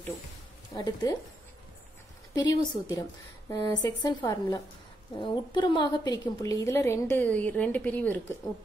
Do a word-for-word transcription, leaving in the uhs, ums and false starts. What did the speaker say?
Two. அடுத்து பிரிவு சூத்திரம், செக்ஷன் ஃபார்முலா. உட்புறமாக பிரிக்கும் புள்ளி. இதுல ரெண்டு ரெண்டு பிரிவு இருக்கு.